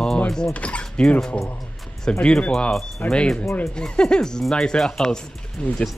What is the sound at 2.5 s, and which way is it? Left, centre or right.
Speech, centre.